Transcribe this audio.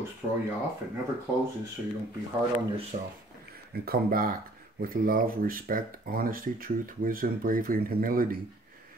Throw you off, it never closes, so you don't be hard on yourself. And come back with love, respect, honesty, truth, wisdom, bravery, and humility.